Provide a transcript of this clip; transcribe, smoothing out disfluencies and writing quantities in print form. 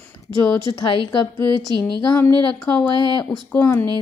जो चौथाई कप चीनी का हमने रखा हुआ है उसको हमने।